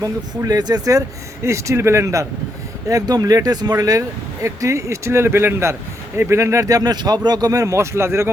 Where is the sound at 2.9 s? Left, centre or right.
Right.